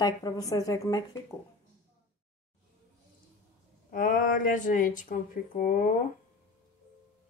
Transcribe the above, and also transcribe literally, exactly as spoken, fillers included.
Tá aqui pra vocês verem como é que ficou. Olha, gente, como ficou.